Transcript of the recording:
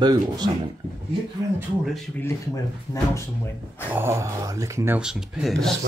Boot or something. You look around the toilet, she'll be licking where Nelson went. Oh, licking Nelson's piss.